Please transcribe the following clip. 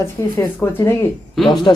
আজকে শেষ করছি নাকি? 10টা।